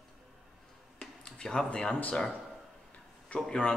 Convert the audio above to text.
If you have the answer, drop your